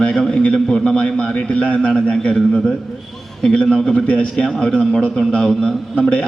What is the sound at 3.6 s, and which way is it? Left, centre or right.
Speech, centre.